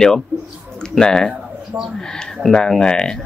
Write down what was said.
ញោមណាហ្នឹងហើយ។